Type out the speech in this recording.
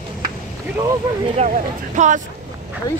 Get over here. Pause. Are you